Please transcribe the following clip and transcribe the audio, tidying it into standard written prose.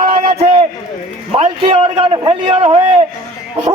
মারা গেছে multi organ failure হয়ে।